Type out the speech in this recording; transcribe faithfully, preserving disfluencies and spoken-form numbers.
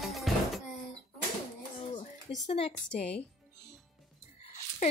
So it's the next day.